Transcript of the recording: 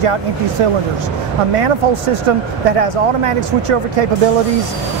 Out empty cylinders. A manifold system that has automatic switchover capabilities.